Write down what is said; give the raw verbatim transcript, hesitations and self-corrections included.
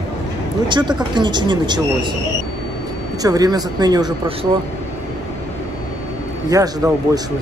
Ну, что-то как-то ничего не началось. Ну что, время затмения уже прошло. Я ожидал большего.